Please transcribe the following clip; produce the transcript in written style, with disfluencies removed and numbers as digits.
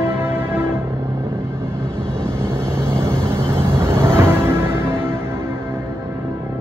(no speech)